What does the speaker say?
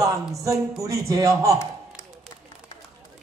掌声鼓励者哦，吼。